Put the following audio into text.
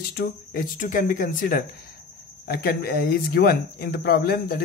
H2 can be considered, is given in the problem, that